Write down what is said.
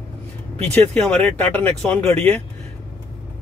पीछे इसके हमारे टाटा नेक्सॉन गाड़ी है।